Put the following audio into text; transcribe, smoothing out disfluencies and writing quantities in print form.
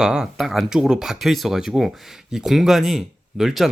딱 안쪽으로 박혀 있어 가지고 이 공간이 넓잖아요.